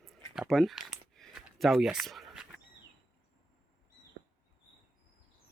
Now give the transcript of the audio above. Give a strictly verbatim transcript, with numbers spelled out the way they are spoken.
आपण जाऊयास.